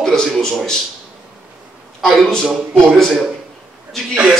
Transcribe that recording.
Outras ilusões. A ilusão, por exemplo, de que